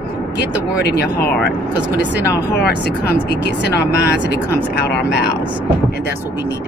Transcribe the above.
Get the word in your heart, because when it's in our hearts, it gets in our minds and it comes out our mouths. And that's what we need.